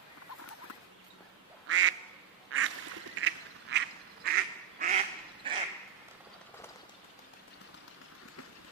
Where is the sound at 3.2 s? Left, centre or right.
Right.